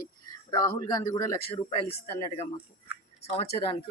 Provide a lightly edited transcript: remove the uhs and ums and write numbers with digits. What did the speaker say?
రాహుల్ గాంధీ కూడా 1,00,000 రూపాయలు ఇస్తున్నాడుగా మాకు సంవత్సరానికి.